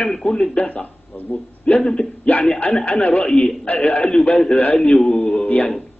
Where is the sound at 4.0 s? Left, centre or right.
Left.